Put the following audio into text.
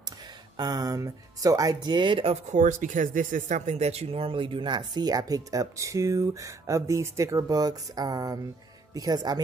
So I did, of course, because this is something that you normally do not see, I picked up two of these sticker books, because I mean,